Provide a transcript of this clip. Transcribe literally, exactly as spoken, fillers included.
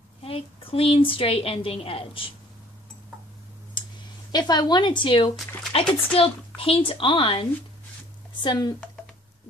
Okay, clean, straight ending edge. If I wanted to, I could still paint on some